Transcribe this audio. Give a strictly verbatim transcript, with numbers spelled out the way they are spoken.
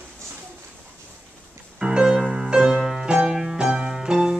(no speech)